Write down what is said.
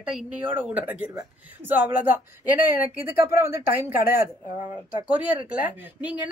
இன்னையோட ஊடடக்கிடுவேன். ஸோ அவ்வளோதான். ஏன்னா எனக்கு இதுக்கப்புறம் வந்து டைம் கிடையாது. கொரியர் இருக்குல்ல, நீங்கள் என்ன.